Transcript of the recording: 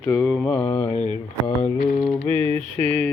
তোমায় ভালোবেসে।